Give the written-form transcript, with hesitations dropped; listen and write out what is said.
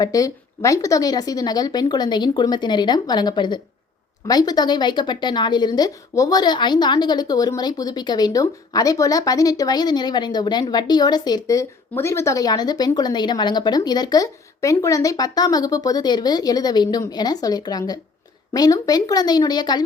வைப்பு தொகை ரசீது நகல் பெண் குழந்தையின் குடும்பத்தினரிடம் வழங்கப்படுது. வைப்பு தொகை வைக்கப்பட்ட நாளிலிருந்து ஒவ்வொரு 5 ஆண்டுகளுக்கு ஒரு முறை புதுப்பிக்க வேண்டும். அதே போல 18 வயது நிறைவடைந்தவுடன் வட்டியோடு சேர்த்து முதிர்வு தொகையானது பெண் குழந்தையிடம் வழங்கப்படும். இதற்கு பெண் குழந்தை 10ஆம் வகுப்பு பொதுத் தேர்வு எழுத வேண்டும் என சொல்லியிருக்கிறாங்க. மேலும் பெண் குழந்தையினுடைய கல்வி